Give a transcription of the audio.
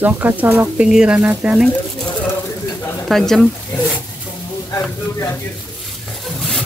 Tong kacolok pinggiran teh nih. Tajem.